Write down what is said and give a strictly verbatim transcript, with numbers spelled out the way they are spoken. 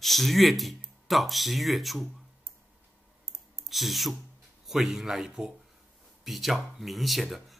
十月底到十一月初，指数会迎来一波比较明显的。